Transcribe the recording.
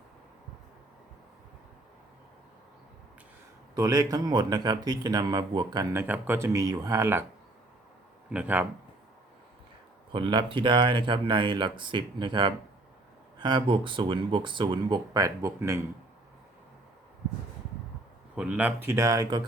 ตัวเลขทั้งหมดนะครับที่จะนำมาบวกกันนะครับ ก็จะมีอยู่ 5 หลักนะครับ ผลลัพธ์ที่ได้นะครับในหลัก 10 นะครับ5บวก0บวก0บวก8บวก1ผลลัพธ์ที่ได้ก็